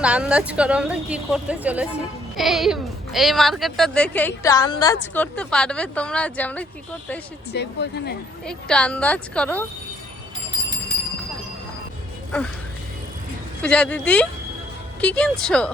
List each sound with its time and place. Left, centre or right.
0.0 s a woman's voice: centre
7.5 s speech: left
8.4 s a woman's voice: centre
13.6 s a woman's voice: centre